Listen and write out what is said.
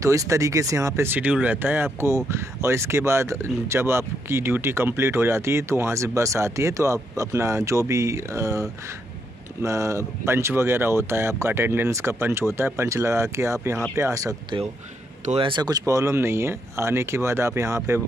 तो इस तरीके से यहाँ पे शेड्यूल रहता है आपको। और इसके बाद जब आपकी ड्यूटी कंप्लीट हो जाती है तो वहाँ से बस आती है, तो आप अपना जो भी पंच वगैरह होता है, आपका अटेंडेंस का पंच होता है, पंच लगा के आप यहाँ पे आ सकते हो। तो ऐसा कुछ प्रॉब्लम नहीं है। आने के बाद आप यहाँ पे।